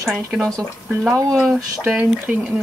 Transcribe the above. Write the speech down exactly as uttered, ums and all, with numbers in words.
Wahrscheinlich genauso blaue Stellen kriegen in